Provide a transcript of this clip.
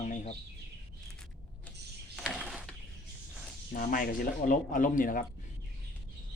นี่ครับ หน้าใหม่ก็สิอารมณ์นี่นะครับ